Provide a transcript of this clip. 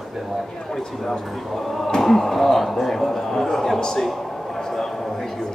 22,000 people. Oh, damn. Yeah, we'll see. So.